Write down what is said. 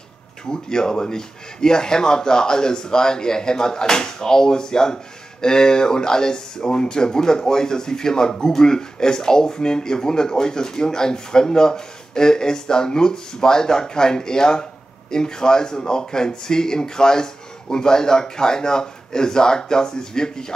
Tut ihr aber nicht. Ihr hämmert da alles rein, ihr hämmert alles raus, ja, und alles, und wundert euch, dass die Firma Google es aufnimmt. Ihr wundert euch, dass irgendein Fremder es da nutzt, weil da kein R im Kreis und auch kein C im Kreis und weil da keiner sagt, das ist wirklich